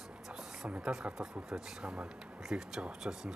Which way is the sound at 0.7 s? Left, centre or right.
Centre.